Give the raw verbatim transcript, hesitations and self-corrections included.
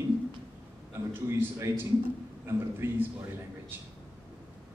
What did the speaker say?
Number two is writing. Number three is body language.